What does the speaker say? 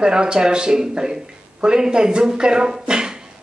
Però c'era sempre polenta e zucchero.